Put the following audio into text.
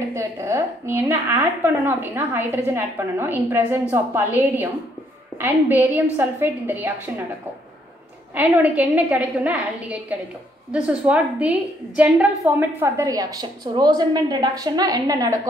எடுத்துட்டு நீ என்ன ஆட் பண்ணணும் அப்படின்னா ஹைட்ரஜன் ஆட் பண்ணணும். In presence of palladium and barium sulphate இந்த ரியாக்ஷன் நடக்கும். அண்ட் உனக்கு என்ன கிடைக்கும்னா ஆல்டிஹைட் கிடைக்கும். This is what the general format for the reaction. So Rosenmund ரிடக்ஷன்னா என்ன நடக்கும்?